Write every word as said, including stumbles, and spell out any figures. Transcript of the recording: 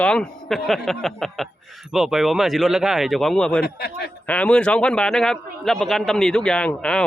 อง บอกไปว่ามาสิลดราคาให้เจ้าของงัวเพิ่น ห้าหมื่นสองพันบาทนะครับ รับประกันตำหนิทุกอย่างอ้าว